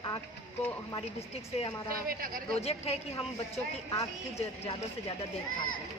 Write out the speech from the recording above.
आँख को हमारी डिस्ट्रिक्ट से हमारा प्रोजेक्ट है कि हम बच्चों की आँख की ज़्यादा से ज़्यादा देखभाल करें।